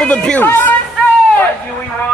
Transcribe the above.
The pews.